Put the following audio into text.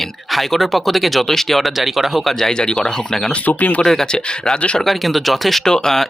হাইকোর্টের পক্ষ থেকে যতই স্টে অর্ডার জারি করা হোক আর যাই জারি করা হোক না কেন, সুপ্রিম কোর্টের কাছে রাজ্য সরকার কিন্তু যথেষ্ট।